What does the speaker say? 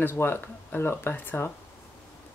Work a lot better.